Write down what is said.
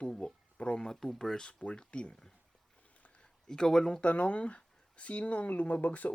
2 po. Roma 2 verse 14. Ikawalong tanong, sino ang lumabag sa